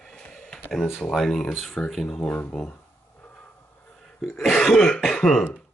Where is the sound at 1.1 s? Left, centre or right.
Centre.